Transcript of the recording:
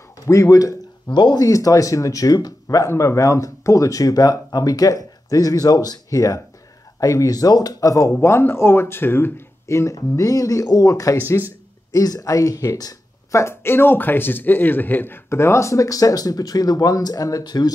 We would roll these dice in the tube, rattle them around, pull the tube out, and we get these results here. A result of a 1 or a 2 in nearly all cases is a hit. In fact, in all cases it is a hit, but there are some exceptions between the ones and the twos.